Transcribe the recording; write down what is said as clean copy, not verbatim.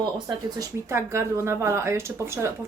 Ostatnio coś mi tak gardło nawala, a jeszcze po